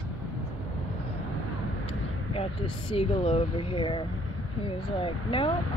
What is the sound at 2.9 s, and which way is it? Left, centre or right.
A woman's voice, centre.